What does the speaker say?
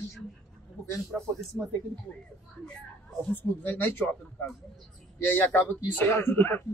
Do governo para poder se manter aquele clube. Alguns clubes, né? Na Etiópia, no caso. Né? E aí acaba que isso aí ajuda para que